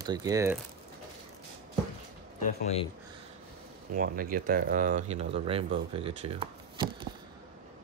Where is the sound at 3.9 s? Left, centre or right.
Right.